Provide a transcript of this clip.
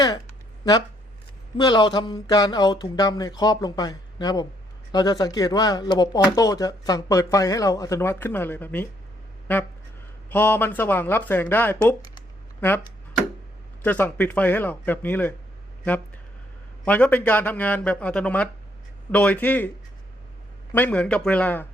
นะครับ เมื่อเราทำการเอาถุงดำเนี่ยครอบลงไปนะครับผมเราจะสังเกตว่าระบบ auto จะสั่งเปิดไฟให้เราอัตโนมัติขึ้นมาเลยแบบนี้ นะครับ พอมันสว่างรับแสงได้ปุ๊บ นะครับ จะสั่งปิดไฟให้เราแบบนี้เลยนะครับ มันก็เป็นการทำงานแบบอัตโนมัติ โดยที่ ไม่เหมือนกับเวลา